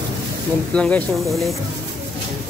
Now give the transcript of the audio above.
Ganito lang guys yung toilet.